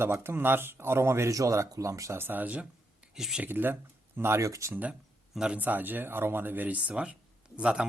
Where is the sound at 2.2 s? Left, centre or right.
Right.